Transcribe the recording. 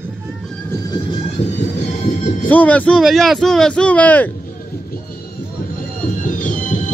Sube, sube, ya, sube, sube.